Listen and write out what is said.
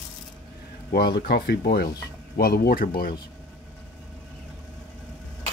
While the coffee boils, while the water boils.